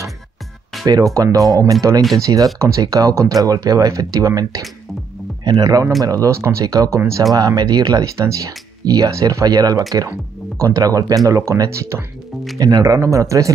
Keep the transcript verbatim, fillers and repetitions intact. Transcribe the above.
Pero cuando aumentó la intensidad, Conceicao contragolpeaba efectivamente. En el round número dos, Conceicao comenzaba a medir la distancia y a hacer fallar al vaquero, contragolpeándolo con éxito. En el round número tres, el